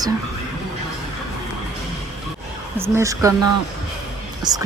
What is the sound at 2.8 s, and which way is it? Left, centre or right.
Speech, centre.